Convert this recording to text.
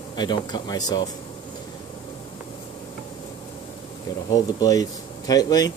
I don't cut myself. Gotta hold the blades tightly.